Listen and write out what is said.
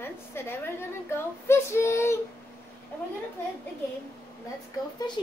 Today we're gonna go fishing! And we're gonna play the game Let's Go Fishing.